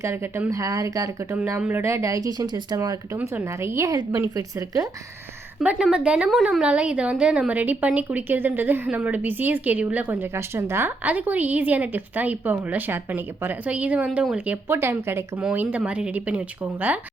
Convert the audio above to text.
இருக்கட்டும், ஹேருக்காக இருக்கட்டும், நம்மளோட டைஜஷன் சிஸ்டமாக இருக்கட்டும், ஸோ நிறைய ஹெல்த் பெனிஃபிட்ஸ் இருக்குது. பட் நம்ம தினமும் நம்மளால் இதை வந்து நம்ம ரெடி பண்ணி குடிக்கிறதுன்றது நம்மளோட பிஸியஸ்ட் ஸ்கெடியூலில் கொஞ்சம் கஷ்டம்தான். அதுக்கு ஒரு ஈஸியான டிப்ஸ் தான் இப்போ உங்களோட ஷேர் பண்ணிக்க போகிறேன். ஸோ இது வந்து உங்களுக்கு எப்போ டைம் கிடைக்குமோ இந்த மாதிரி ரெடி பண்ணி வச்சுக்கோங்க.